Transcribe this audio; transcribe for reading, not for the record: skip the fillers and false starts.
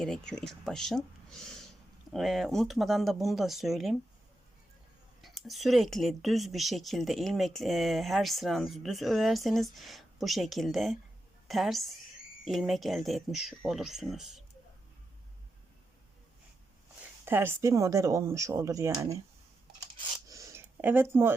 Gerekiyor ilk başın. Unutmadan da bunu da söyleyeyim. Sürekli düz bir şekilde ilmek her sıranızı düz örerseniz bu şekilde ters ilmek elde etmiş olursunuz. Ters bir model olmuş olur yani. Evet.